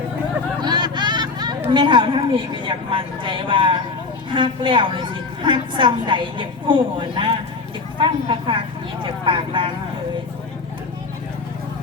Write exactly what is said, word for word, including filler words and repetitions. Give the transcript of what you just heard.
แม่เฒ่าท่านนี้ก็อยากมั่นใจว่าฮักแล้วนี่สิฮักซ้ำใดอยากโหนะอยากฟังคักๆอีกจากปากหลานเผย